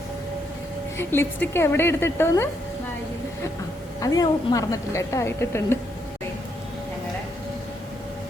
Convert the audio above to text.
Lipstick എവിടെ എടുത്തിട്ടോന്ന്? അത് ഞാൻ മറന്നിട്ടില്ല കേട്ടോ, ഇട്ടിട്ടുണ്ട്. ഞങ്ങളുടെ.